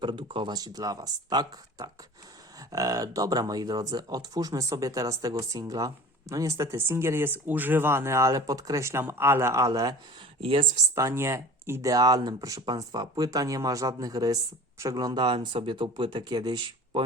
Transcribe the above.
Produkować dla Was. Tak. Dobra, moi drodzy, otwórzmy sobie teraz tego singla. No niestety, singiel jest używany, ale podkreślam, ale jest w stanie idealnym, proszę Państwa. Płyta nie ma żadnych rys. Przeglądałem sobie tą płytę kiedyś.